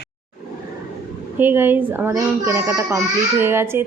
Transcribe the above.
Hey guys, আমাদের এখন কেনাকাটা কমপ্লিট হয়ে গেছে।